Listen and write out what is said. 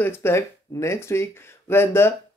Expect next week when the